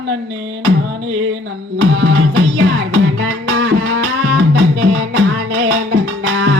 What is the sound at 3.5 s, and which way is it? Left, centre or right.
Music, right.